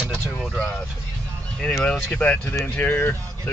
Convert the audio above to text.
Into two-wheel drive. Anyway, let's get back to the interior.